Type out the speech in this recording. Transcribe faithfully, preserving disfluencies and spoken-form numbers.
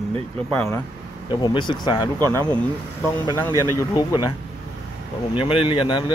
ได้อีกหรือเปล่านะ เดี๋ยวผมไปศึกษาดูก่อนนะ ผมต้องไปนั่งเรียนใน YouTube ก่อนนะ ผมยังไม่ได้เรียนนะ